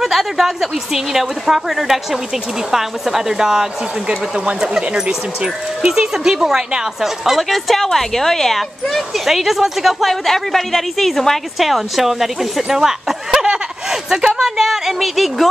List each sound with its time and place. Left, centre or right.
0.0 s speech: centre; by 5.9 s right
5.9 s a woman's voice: centre
9.2 s speech: centre
10.2 s a woman's voice: centre
12.6 s a sound: centre
14.1 s a woman's voice: centre